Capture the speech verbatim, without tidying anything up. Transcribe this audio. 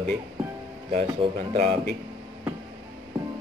Gabi dahil sobrang traffic.